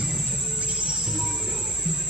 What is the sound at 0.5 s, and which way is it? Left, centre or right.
Music, right.